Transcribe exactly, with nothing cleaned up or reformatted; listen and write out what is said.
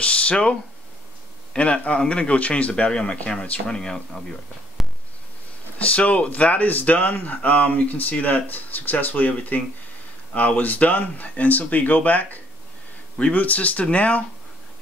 So, and I, I'm gonna go change the battery on my camera. It's running out. I'll be right back. So that is done. Um, you can see that successfully everything uh, was done. And simply go back, reboot system now.